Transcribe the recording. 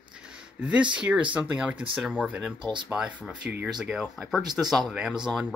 This here is something I would consider more of an impulse buy from a few years ago. I purchased this off of Amazon.